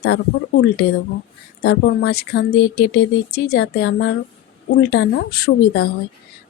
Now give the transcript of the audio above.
তারপর উল্টে দেবো। তারপর মাঝখান দিয়ে কেটে দিচ্ছি যাতে আমার উল্টানো সুবিধা হয়।